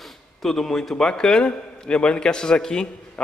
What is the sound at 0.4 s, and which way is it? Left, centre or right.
A man's voice, centre.